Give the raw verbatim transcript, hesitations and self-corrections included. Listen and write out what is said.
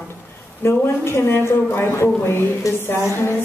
No one can ever wipe away the sadness.